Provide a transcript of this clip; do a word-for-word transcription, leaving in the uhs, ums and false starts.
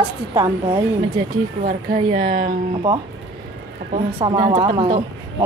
Ditambahi. Menjadi keluarga yang apa? Apa? Sama Dan cepet mama. Untuk.